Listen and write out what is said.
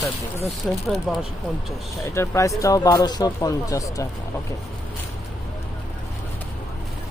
এটা same price 1250। এটার প্রাইসটাও 1250 টাকা। ওকে।